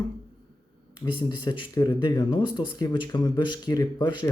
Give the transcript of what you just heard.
84,90 з кивочками без шкіри. Перший.